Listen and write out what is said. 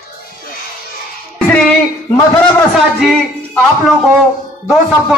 श्री मथुरा प्रसाद जी आप लोगों को दो शब्दों।